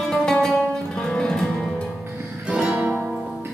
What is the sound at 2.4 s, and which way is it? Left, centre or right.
Music, centre.